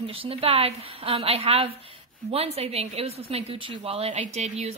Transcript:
Condition the bag. I have once, I think it was with my Gucci wallet, I did use